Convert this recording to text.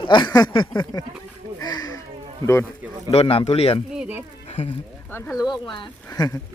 โดนหนามทุเรียน นี่ดิ มันทะลุออกมา